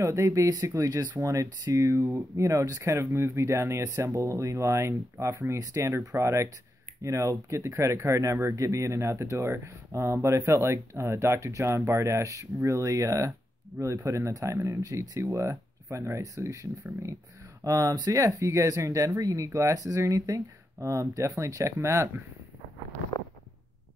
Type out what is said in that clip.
They basically just wanted to, just kind of move me down the assembly line, offer me a standard product, get the credit card number, get me in and out the door. But I felt like Dr. John Bardash really, really put in the time and energy to find the right solution for me. So yeah, if you guys are in Denver, you need glasses or anything, definitely check them out.